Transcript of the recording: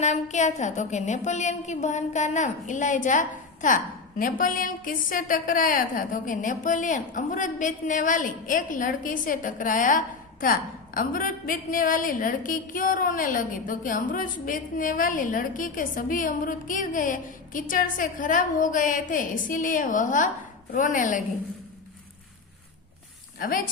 नाम क्या था? तो कि नेपोलियन की बहन का नाम इलाइजा था। नेपोलियन किससे टकराया था? तो कि नेपोलियन अमरूद बेचने वाली एक लड़की से टकराया था। अमरूद बेचने वाली लड़की क्यों रोने लगी? तो कि अमरूद बेचने वाली लड़की के सभी अमरूद गिर गए, कीचड़ से खराब हो गए थे, इसीलिए वह रोने लगी। હવે।